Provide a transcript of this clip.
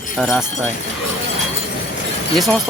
রাস্তায়। যে সমস্ত।